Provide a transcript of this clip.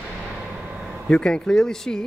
You can clearly see